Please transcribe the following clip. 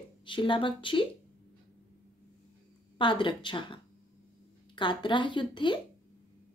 शिलाबक्षी पादरक्षाः। कातराः युद्धे।